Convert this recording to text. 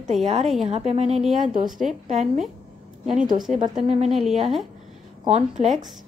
तैयार है। यहाँ पे मैंने लिया है दूसरे पैन में, यानी दूसरे बर्तन में मैंने लिया है कॉर्नफ्लेक्स।